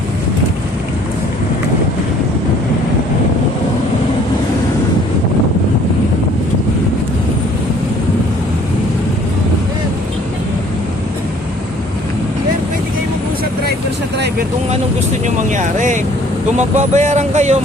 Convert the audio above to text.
Sir, pwede kayo mag-usap driver sa driver kung anong gusto nyo mangyari. Kung magbabayaran kayo,